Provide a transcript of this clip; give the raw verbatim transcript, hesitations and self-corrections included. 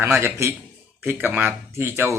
น่าจะพลิกพลิกกลับมาที่เจ้า